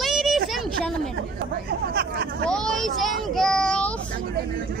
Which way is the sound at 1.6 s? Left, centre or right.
Right.